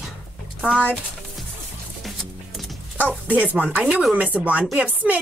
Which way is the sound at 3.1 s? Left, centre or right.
Right.